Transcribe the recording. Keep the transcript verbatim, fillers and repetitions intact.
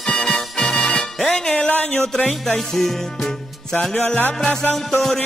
En el año treinta y siete salió a la plaza un torito.